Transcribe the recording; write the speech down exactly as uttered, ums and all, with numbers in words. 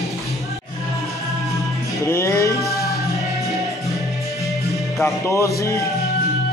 Três, quatorze.